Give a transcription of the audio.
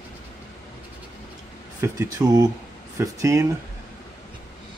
5215.